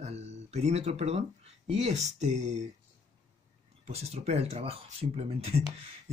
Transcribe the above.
perímetro, perdón, y pues estropear el trabajo, simplemente.